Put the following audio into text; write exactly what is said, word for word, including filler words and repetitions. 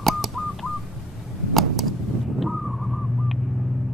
(no speech)